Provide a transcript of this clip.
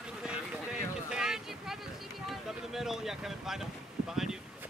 Contain, contain, contain. Behind you, Kevin, see behind Step in the middle. Yeah, Kevin, behind him. Behind you.